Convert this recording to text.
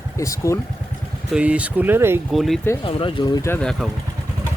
School. তো এই স্কুলের এই গলিতে আমরা জমিটা দেখাবো।